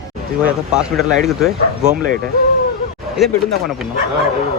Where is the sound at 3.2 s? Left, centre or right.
Centre.